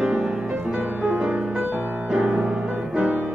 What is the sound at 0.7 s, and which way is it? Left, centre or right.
Music, right.